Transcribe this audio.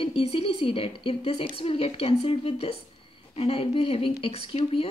Can easily see that if this x will get cancelled with this, and I will be having x cube here.